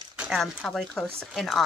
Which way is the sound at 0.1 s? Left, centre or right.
Centre.